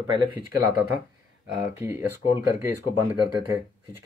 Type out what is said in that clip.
पहले फिजिकल आता था कि स्क्रॉल करके इसको बंद करते थे।